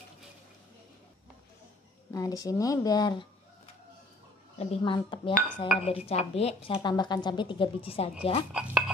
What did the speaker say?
Nah, di sini biar lebih mantap ya, saya beri cabai, saya tambahkan cabai 3 biji saja.